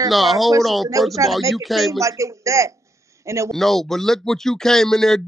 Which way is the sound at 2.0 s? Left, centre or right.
Right.